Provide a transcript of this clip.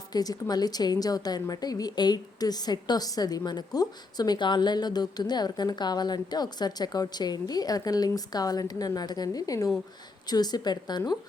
కేజీకి మళ్ళీ చేంజ్ అవుతాయి అనమాట. ఇవి 8 సెట్ వస్తుంది మనకు. సో మీకు ఆన్లైన్లో దొరుకుతుంది. ఎవరికైనా కావాలంటే ఒకసారి చెక్అవుట్ చేయండి. ఎవరికైనా లింక్స్ కావాలంటే నన్ను అడగండి, నేను చూసి పెడతాను.